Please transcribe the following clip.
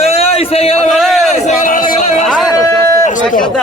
এই।